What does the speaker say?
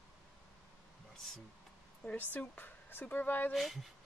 My soup. Your soup supervisor.